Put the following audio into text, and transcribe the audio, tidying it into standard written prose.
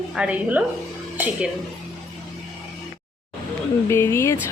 আর এই হলো চিকেন। বেরিয়ে।